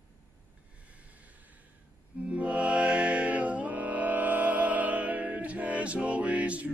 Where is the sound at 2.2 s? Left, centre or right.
Right.